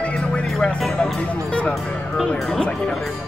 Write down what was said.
In the way that you were asking about visual stuff earlier, it's like, you know, there's